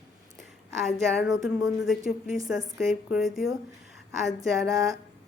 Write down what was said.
আর যারা নতুন বন্ধু দেখছো, প্লিজ সাবস্ক্রাইব করে দিও। আর যারা